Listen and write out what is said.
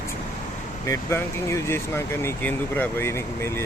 Net banking use చేసినాక నీకు ఎందుకు రా భయ్, నీకు మెయిల్.